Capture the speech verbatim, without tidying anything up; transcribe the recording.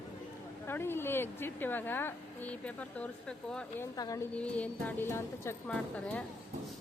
ನೋಡಿ, ಇಲ್ಲಿ ಎಕ್ಸಿಟ್. ಇವಾಗ ಈ ಪೇಪರ್ ತೋರಿಸ್ಬೇಕು, ಏನು ತಗೊಂಡಿದ್ದೀವಿ, ಏನು ತಗೊಂಡಿಲ್ಲ ಅಂತ ಚೆಕ್ ಮಾಡ್ತಾರೆ.